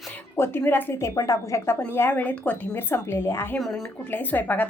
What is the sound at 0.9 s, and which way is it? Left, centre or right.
Speech, left.